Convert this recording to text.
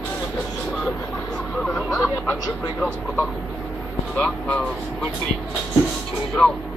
Анжи проиграл Спартаку, да, 0-3. Проиграл.